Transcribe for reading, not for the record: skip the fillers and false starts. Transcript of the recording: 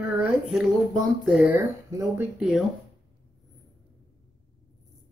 All right, hit a little bump there. No big deal.